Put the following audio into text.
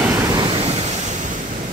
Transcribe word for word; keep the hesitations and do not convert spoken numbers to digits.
(no speech)